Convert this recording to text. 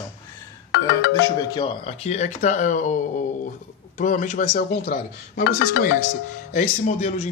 Deixa eu ver aqui, ó. Aqui é que tá. Provavelmente vai ser ao contrário. Mas vocês conhecem. É esse modelo de